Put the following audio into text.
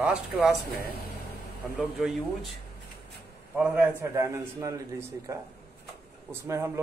Last class में हम लोग जो यूज पढ़ रहे थे डायमेंशनल एनालिसिस का, उसमें हम लोग।